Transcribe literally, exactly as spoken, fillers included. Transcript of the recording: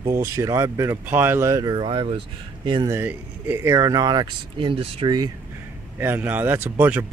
Bullshit. I've been a pilot, or I was in the aeronautics industry, and uh, that's a bunch of